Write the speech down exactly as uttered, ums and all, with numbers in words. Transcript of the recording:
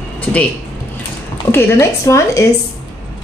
today. Okay, the next one is